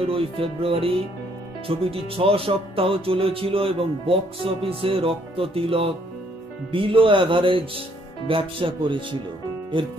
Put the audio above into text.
15ই ফেব্রুয়ারি। ছবিটি 6 সপ্তাহ চলেছিল এবং বক্স অফিসে রক্ততিলক বিলো অ্যাভারেজ ব্যবসা করেছিল। এর।